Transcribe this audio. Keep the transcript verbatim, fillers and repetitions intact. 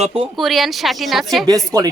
আপু। Korean satin আছে। সবচেয়ে বেস্ট কোয়ালিটি।